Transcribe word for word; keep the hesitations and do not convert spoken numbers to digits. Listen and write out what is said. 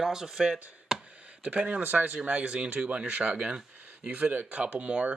Can also fit, depending on the size of your magazine tube on your shotgun, you fit a couple more.